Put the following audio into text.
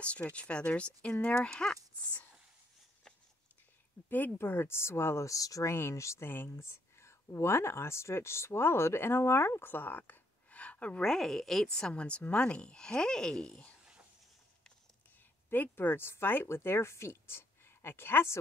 Ostrich feathers in their hats. Big birds swallow strange things. One ostrich swallowed an alarm clock. A ray ate someone's money. Hey! Big birds fight with their feet. A cassowary.